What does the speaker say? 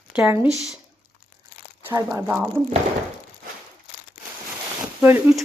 Gelmiş. Çay bardağı aldım. Böyle 3